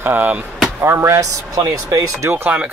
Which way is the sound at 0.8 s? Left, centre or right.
Right.